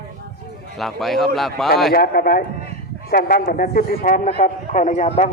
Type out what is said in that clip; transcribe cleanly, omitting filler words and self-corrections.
ลากไปครับลากไป ขออนุญาตครับไว้ สองบังบนนั้นจุดที่พร้อมนะครับขออนุญาตบ้าง